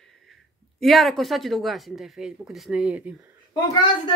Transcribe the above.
I ja rekao, sad ću da ugasim taj Facebook, da se ne jedim. Pa ugasi da.